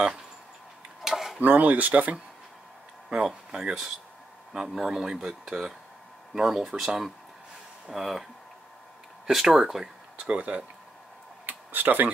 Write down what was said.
Normally the stuffing, well, I guess not normally, but normal for some. Historically, let's go with that. Stuffing.